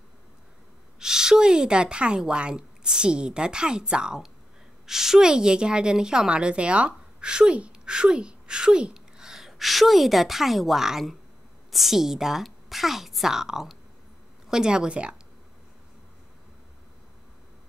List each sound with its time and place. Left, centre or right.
0.9 s a woman's voice: centre